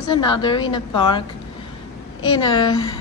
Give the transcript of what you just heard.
Another in a park, in a